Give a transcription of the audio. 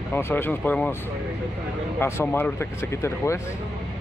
Vamos a ver si nos podemos asomar ahorita que se quite el juez.